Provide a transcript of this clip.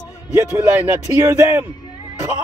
yet will I not hear them.